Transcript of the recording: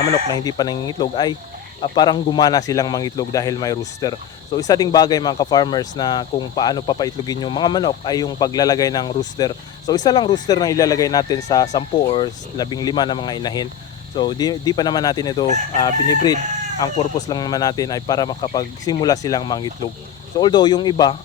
Manok na hindi pa nangingitlog ay parang gumana silang mangitlog dahil may rooster. So isa ding bagay, mga ka-farmers, na kung paano papaitlogin yung mga manok ay yung paglalagay ng rooster. So isa lang rooster na ilalagay natin sa 10 or 15 na mga inahin. So di pa naman natin ito binibreed. Ang purpose lang naman natin ay para makapagsimula silang mangitlog. So although yung iba